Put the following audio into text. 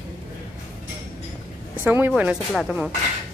Son muy buenos esos platos, amor.